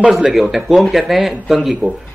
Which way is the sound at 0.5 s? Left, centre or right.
Centre.